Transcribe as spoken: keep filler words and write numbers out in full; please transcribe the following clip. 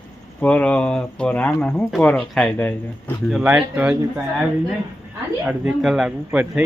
પોરો પોરો, આમાં શું પોરો ખાઈ જાય? જો લાઈટ તો હજુ કઈ આવી નહીં, અડધી કલાક ઉપર થઈ.